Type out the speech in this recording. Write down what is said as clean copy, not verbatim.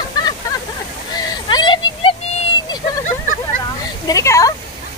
Ang lamig-lamig! Dili ka, oh.